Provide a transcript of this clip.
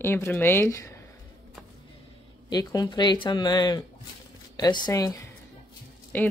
Em vermelho. E comprei também assim em